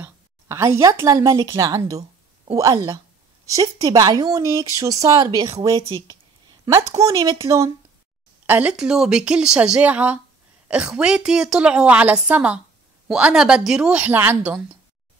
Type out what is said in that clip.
عيط للملك لعنده وقال لها: شفتي بعيونك شو صار بإخواتك، ما تكوني مثلهم. قالت له بكل شجاعة: إخواتي طلعوا على السما وأنا بدي روح لعندهم.